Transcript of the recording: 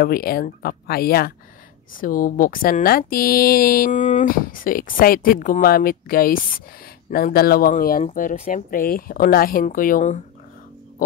And papaya. So, buksan natin. So, excited gumamit guys ng dalawang yan. Pero, siyempre, unahin ko yung